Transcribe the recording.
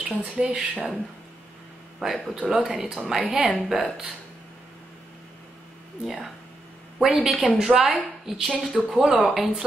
Translation. Well, I put a lot and it's on my hand, but yeah. When it became dry, it changed the color and it's